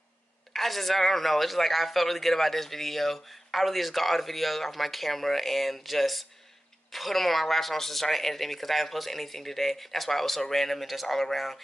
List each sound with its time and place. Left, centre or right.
0.5 s speech: centre